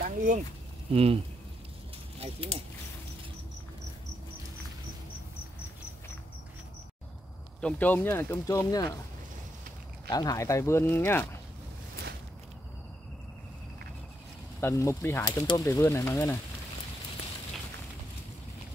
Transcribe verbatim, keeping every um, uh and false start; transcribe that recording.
Đang ương. Ừ. Này chín này. Chôm chôm nhá, chôm chôm nhá. Đang hái tại vườn nhá. Tần mục đi hái chôm chôm tại vườn này mọi người này.